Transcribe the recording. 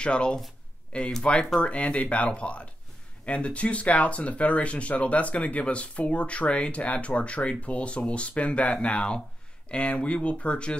Shuttle, a Viper, and a Battlepod. And the 2 scouts and the Federation Shuttle, that's going to give us 4 trade to add to our trade pool, so we'll spend that now. And we will purchase